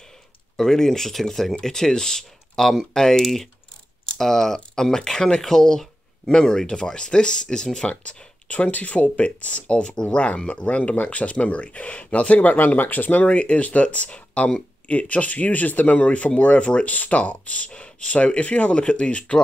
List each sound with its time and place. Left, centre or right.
0.6 s speech: centre; by 13.3 s left
13.3 s speech: left